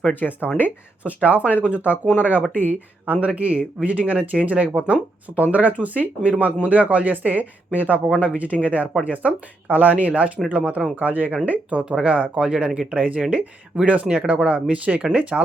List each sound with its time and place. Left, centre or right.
0.1 s speech: left
1.0 s speech: right